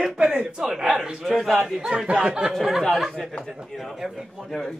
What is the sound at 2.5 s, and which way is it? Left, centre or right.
A woman's voice, centre.